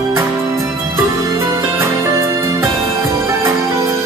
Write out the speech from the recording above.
(no speech)